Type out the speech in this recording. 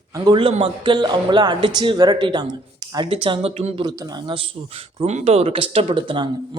அங்கே உள்ள மக்கள் அவங்கள அடித்து விரட்டிட்டாங்க, அடித்தாங்க, துன்புறுத்துனாங்க, ரொம்ப ஒரு கஷ்டப்படுத்துனாங்க.